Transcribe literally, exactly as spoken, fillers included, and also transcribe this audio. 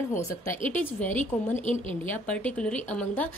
हो सकता है। It is very common in India, particularly among the।